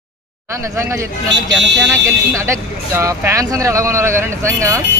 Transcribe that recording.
నిజంగా చెప్తున్నాను, జనసేన గెలిచింది అంటే ఫ్యాన్స్ అందరూ ఎలా ఉన్నారో కానీ నిజంగా.